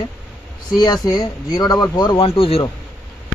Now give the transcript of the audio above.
CSA 044120।